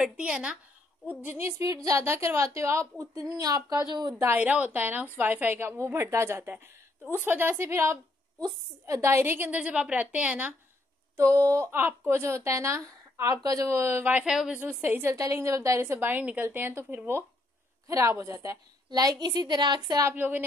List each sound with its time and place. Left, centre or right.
0.0 s a woman's voice: centre
1.9 s speech: right
4.4 s a woman's voice: centre
9.6 s a woman's voice: centre
11.1 s speech: right
11.7 s speech: right
13.4 s speech: right
14.2 s a woman's voice: centre
14.6 s a woman's voice: right
15.0 s a woman's voice: right
17.8 s a woman's voice: right
18.9 s a woman's voice: right
20.2 s a woman's voice: right